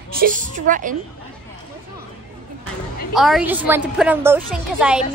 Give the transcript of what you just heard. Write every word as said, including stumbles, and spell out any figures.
She's strutting. Ari just went to put on lotion because I.